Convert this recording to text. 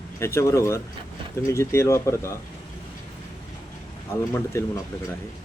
ह्याच्याबरोबर तुम्ही जे तेल वापरता, आल्मंड तेल म्हणून आपल्याकडे आहे.